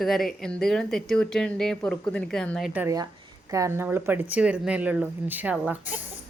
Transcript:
കൂട്ടുകാരെ, എന്തെങ്കിലും തെറ്റുകുറ്റമുണ്ടെങ്കിൽ പൊറുക്കുമെന്ന് എനിക്ക് നന്നായിട്ടറിയാം. കാരണം അവൾ പഠിച്ചു വരുന്നതല്ലേ ഉള്ളൂ. ഇൻഷാ അള്ളാ.